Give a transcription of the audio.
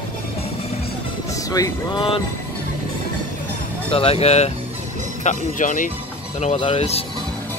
Sweet one. Got like a Captain Johnny. Don't know what that is.